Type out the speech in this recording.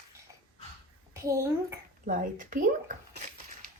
Pink. Light pink.